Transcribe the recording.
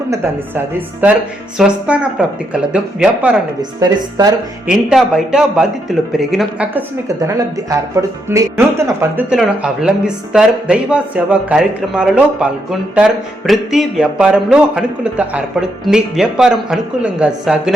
దాన్ని సాధిస్తారు. స్వస్థాన ప్రాప్తి కలదు. వ్యాపారాన్ని విస్తరిస్తారు. ఇంటా బయట బాధ్యతలు పెరిగిన ఆకస్మిక ధనలబ్ధి ఏర్పడుతుంది. నూతన పద్ధతులను అవలంబిస్తారు. దైవ సేవా కార్యక్రమాలలో పాల్గొంటారు. వృత్తి వ్యాపారంలో అనుకూలత ఏర్పడుతుంది. వ్యాపారం అనుకూలంగా సాగిన.